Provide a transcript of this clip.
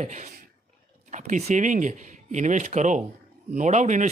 आपकी सेविंग है, इन्वेस्ट करो, no doubt invest.